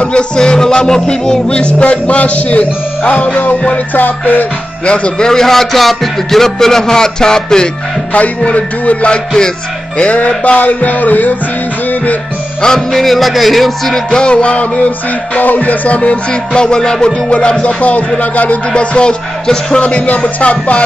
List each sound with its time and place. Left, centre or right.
0.4 s music: centre
1.8 s music: left
4.8 s music: left
5.3 s music: centre
8.5 s music: left
12.6 s speech: centre
14.1 s music: left
15.3 s music: left
18.8 s music: left
19.8 s music: left